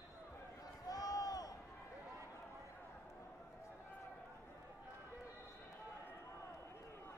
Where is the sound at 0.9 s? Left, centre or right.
Left.